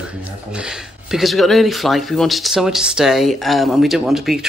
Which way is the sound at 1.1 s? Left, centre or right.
Centre.